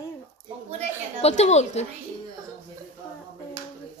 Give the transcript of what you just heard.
Oppure che non Quante volte?